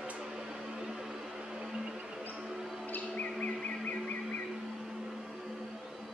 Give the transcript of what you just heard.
(no speech)